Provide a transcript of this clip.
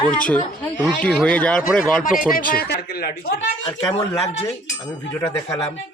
করছে, রুটি হয়ে যাওয়ার পরে গল্প করছে। আর কেমন লাগছে আমি ভিডিওটা দেখালাম।